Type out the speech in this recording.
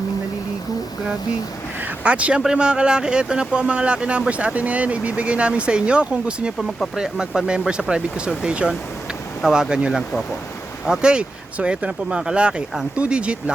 Naliligo, grabe. At syempre mga kalaki, ito na po ang mga lucky numbers natin ngayon na ibibigay namin sa inyo. Kung gusto niyo po magpa-member sa private consultation, tawagan niyo lang po ako. Okay, so ito na po mga kalaki, ang 2-digit.